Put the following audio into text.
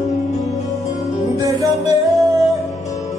Déjame.